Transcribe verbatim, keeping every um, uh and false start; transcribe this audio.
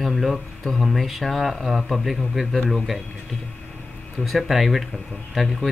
हम लोग तो हमेशा पब्लिक होकर तो लोग आएंगे, ठीक है। तो उसे प्राइवेट कर दो ताकि कोई।